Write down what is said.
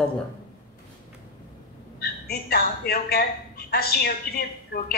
Favor. Então, eu quero, assim, eu quero.